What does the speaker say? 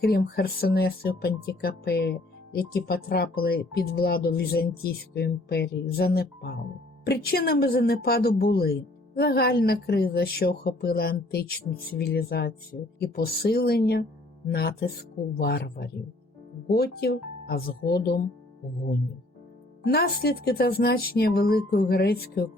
крім Херсонесу і Пантікапея, які потрапили під владу Візантійської імперії, занепали. Причинами занепаду були загальна криза, що охопила античну цивілізацію, і посилення натиску варварів, готів, а згодом гунів. Наслідки та значення Великої грецької